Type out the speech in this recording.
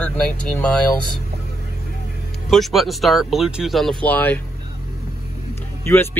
119 miles. Push button start, Bluetooth on the fly, USB.